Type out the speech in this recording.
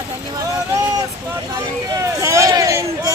ధన్యవాదాలు తెలియజేసుకుంటున్నాను. జై హింద్.